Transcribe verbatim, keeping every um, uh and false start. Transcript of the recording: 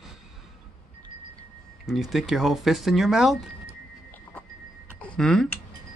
You stick your whole fist in your mouth? Hmm?